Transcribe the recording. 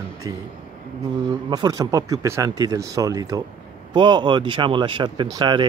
Ma forse un po' più pesanti del solito. Può, diciamo, lasciar pensare